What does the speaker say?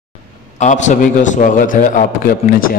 आप सभी का स्वागत है आपके अपने चैनल।